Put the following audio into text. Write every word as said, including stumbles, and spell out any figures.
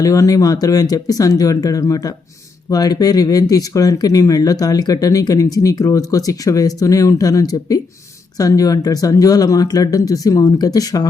అన్నయ్య మాత్రమే అని చెప్పి సంజు అంటాడు అనమాట. వాడిపై రివెంజ్ తీర్చుకోవడానికి నీ మెడలో తాళి కట్టని, ఇక నుంచి నీకు రోజుకో శిక్ష వేస్తూనే ఉంటానని చెప్పి సంజు అంటాడు. సంజు అలా మాట్లాడడం చూసి మౌనిక అయితే షాక్.